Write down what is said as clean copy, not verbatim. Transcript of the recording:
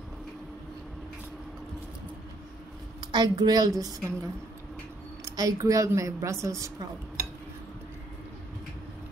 I grilled this one, guys. I grilled my Brussels sprout.